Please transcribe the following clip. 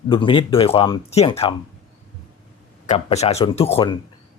ดุลพินิจโดยความเที่ยงธรรม กับประชาชนทุกคน